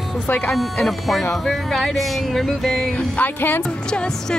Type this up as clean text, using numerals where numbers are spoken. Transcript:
It's like I'm in a porno. We're riding, we're moving. I can't just.